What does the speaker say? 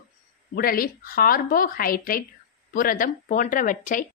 உடலில் கார்போஹைட்ரேட், புரதம் போன்றவற்றை.